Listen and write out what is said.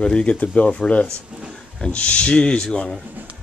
You get the bill for this. And she's gonna.